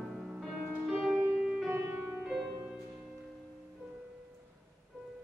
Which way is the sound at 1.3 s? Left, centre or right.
Centre.